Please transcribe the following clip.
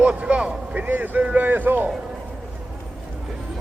버스가 베네수엘라에서.